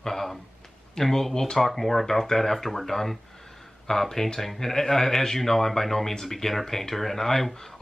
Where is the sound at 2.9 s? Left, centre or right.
Centre.